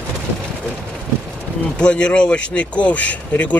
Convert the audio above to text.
Планировочный ковш.